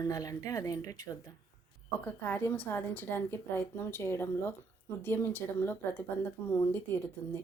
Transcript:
ఉండాలంటే అదేంటో చూద్దాం. ఒక కార్యము సాధించడానికి ప్రయత్నం చేయడంలో, ఉద్యమించడంలో ప్రతిబంధకము ఉండి తీరుతుంది.